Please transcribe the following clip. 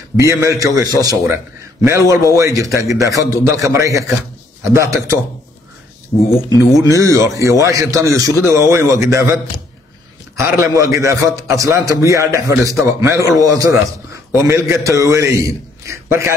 Biyo meel joogay soo sawireen. Meel walba way jirtaa gidaafadu. Dalka Maraykanka haddaad tagto, New York iyo Washington iyo suuqyada waaweyn waa gidaafad, Harlem waa gidaafad, Atlanta biyaha dhex fadhiistaba, meel walba waa sidaas oo meel ghetto way leeyihiin. Marka.